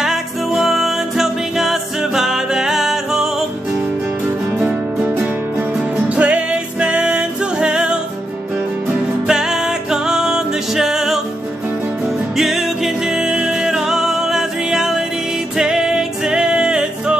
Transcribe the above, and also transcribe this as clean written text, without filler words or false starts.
The ones helping us survive at home. Place mental health back on the shelf. You can do it all as reality takes its toll.